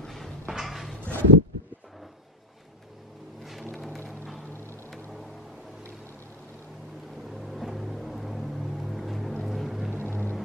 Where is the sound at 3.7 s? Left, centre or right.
Centre.